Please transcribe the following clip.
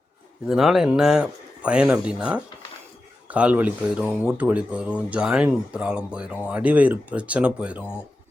இதனால் என்ன பயன் அப்படின்னா, கால் வலி போயிடும், மூட்டு வலி போயிடும், ஜாயின்ட் ப்ராப்ளம் போயிடும், அடிவயிறு பிரச்சனை போயிடும்.